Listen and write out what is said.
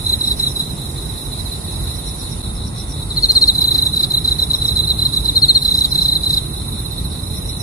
(no speech)